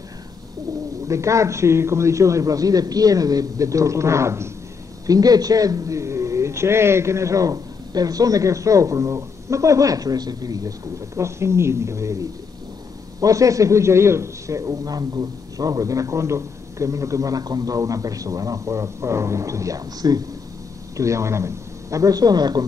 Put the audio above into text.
Le carceri, come dicevano nel Brasile, piene di torturati. Finché c'è, che ne so, persone che soffrono, ma come faccio ad essere felice, scusa? Cosa significa felice? Posso essere felice io se un altro soffre? Ti racconto che mi raccontò una persona, no? Poi chiudiamo. Sì. Chiudiamo veramente. La persona mi raccontò.